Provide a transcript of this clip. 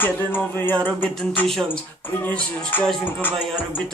Kiedy mówię, ja robię ten 1000. Później szkoła dźwiękowa, ja robię.